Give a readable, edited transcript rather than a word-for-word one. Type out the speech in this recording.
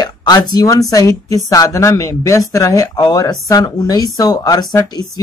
आजीवन साहित्य साधना में व्यस्त रहे और सन 1968 ईस्वी।